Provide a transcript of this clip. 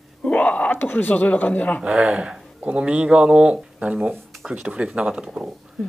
うわーっと降り注いだ感じだな。この右側の何も空気と触れてなかったところ。